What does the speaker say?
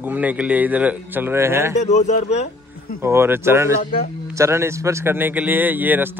घूमने के लिए इधर चल रहे हैं। 2000 रुपये। और चरण स्पर्श करने के लिए ये रास्ता।